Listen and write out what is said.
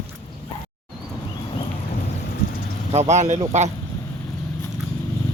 เข้าบ้านเลยลูกไป